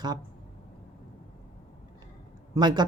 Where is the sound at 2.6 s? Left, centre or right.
Centre.